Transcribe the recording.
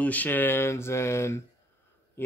Solutions and, you